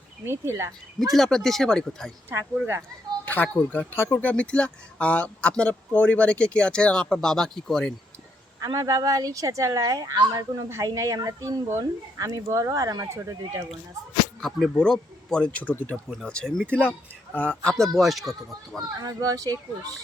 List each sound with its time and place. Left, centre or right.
0.3 s speech: right
1.1 s speech: centre
3.2 s speech: left
8.6 s speech: right
10.7 s speech: right
14.4 s speech: centre
15.6 s speech: left
16.0 s speech: centre
18.9 s speech: right